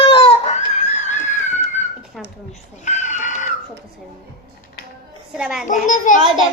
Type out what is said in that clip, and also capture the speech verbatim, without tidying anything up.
İki tane turuncu. Çok da sevindim. Sıra bende. Bunu Hayır, ben.